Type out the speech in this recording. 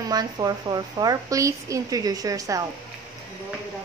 1444. Please introduce yourself. Hello, good.